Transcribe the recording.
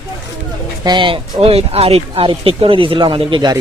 হ্যাঁ, ওই আরিফ আরিফ ঠিক করে দিয়েছিল আমাদেরকে গাড়ি।